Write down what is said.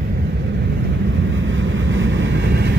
(no speech)